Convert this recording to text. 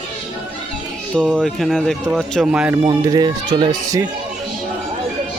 তো এখানে দেখতে পাচ্ছ মায়ের মন্দিরে চলে এসেছি।